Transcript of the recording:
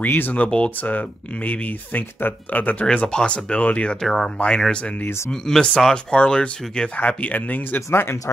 Reasonable to maybe think that there is a possibility that there are minors in these massage parlors who give happy endings. It's not entirely